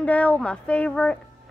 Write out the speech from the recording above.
My favorite.